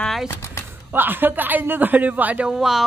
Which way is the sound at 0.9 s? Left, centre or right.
Right.